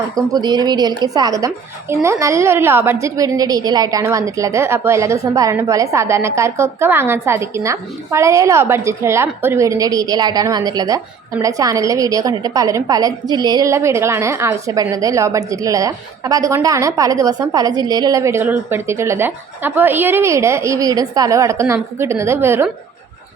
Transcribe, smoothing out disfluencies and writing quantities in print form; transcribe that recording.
എല്ലാവർക്കും പുതിയൊരു വീഡിയോയിലേക്ക് സ്വാഗതം. ഇന്ന് നല്ലൊരു ലോ ബഡ്ജറ്റ് വീടിന്റെ ഡീറ്റെയിൽ ആയിട്ടാണ് വന്നിട്ടുള്ളത്. അപ്പോൾ എല്ലാ ദിവസവും പറയുന്ന പോലെ സാധാരണക്കാർക്കൊക്കെ വാങ്ങാൻ സാധിക്കുന്ന വളരെ ലോ ബഡ്ജറ്റിലുള്ള ഒരു വീടിന്റെ ഡീറ്റെയിൽ ആയിട്ടാണ് വന്നിട്ടുള്ളത്. നമ്മുടെ ചാനലിലെ വീഡിയോ കണ്ടിട്ട് പലരും പല ജില്ലയിലുള്ള വീടുകളാണ് ആവശ്യപ്പെടുന്നത്, ലോ ബഡ്ജറ്റിലുള്ളത്. അപ്പോൾ അതുകൊണ്ടാണ് പല ദിവസം പല ജില്ലയിലുള്ള വീടുകൾ ഉൾപ്പെടുത്തിയിട്ടുള്ളത്. അപ്പോൾ ഈ ഒരു വീട്, ഈ വീടും സ്ഥലവും അടക്കം നമുക്ക് കിട്ടുന്നത് വെറും